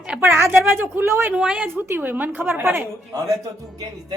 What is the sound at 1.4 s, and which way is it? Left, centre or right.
Speech, centre.